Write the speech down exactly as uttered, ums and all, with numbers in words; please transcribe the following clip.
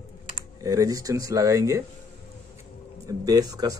Resistance लगाएंगे base का।